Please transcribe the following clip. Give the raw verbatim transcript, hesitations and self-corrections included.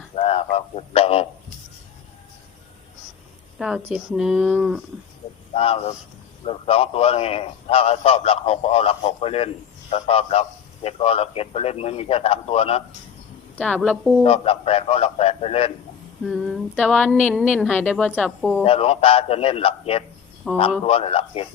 นะเก้าเจ็ดหนึ่ง เก้าเจ็ดหนึ่ง เก้าหลักหลักสองตัวนี่ ถ้าใครชอบหลักหกก็เอาหลักหกไปเล่น ถ้าชอบหลักเจ็ดก็เอาหลักเจ็ดไปเล่นไม่มีแค่สามตัวนะ จ้าละปู ชอบหลักแปดก็เอาหลักแปดไปเล่น อืม แต่ว่าเน้นเน้นให้ได้บ่จ้าปู แต่หลวงตาจะเน้นหลักเจ็ด อ๋อ สามตัวเลยหลักเจ็ด